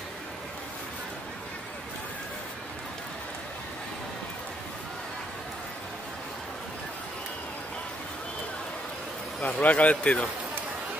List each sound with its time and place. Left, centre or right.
9.4 s speech: left